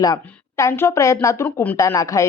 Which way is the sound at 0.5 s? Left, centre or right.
Left.